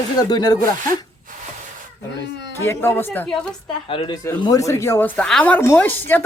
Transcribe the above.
দইনার গুড়া, হ্যাঁ, কি একটা অবস্থা। কি অবস্থা? মরিচের কি অবস্থা? আমার মহিষ এত।